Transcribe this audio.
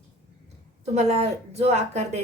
तुम्हाला जो आकार द्यायचा.